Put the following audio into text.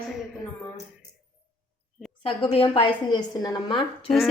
సగ్గుబియ్యం పాయసం చేస్తున్నానమ్మా. చూసి.